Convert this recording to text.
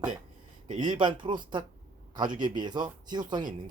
그러니까 일반 프로스탁 가죽에 비해서 희소성이 있는 게.